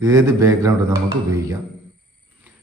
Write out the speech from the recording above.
ഏത് ബാക്ക്ഗ്രൗണ്ടും നമുക്ക് ഉപയോഗിക്കാം.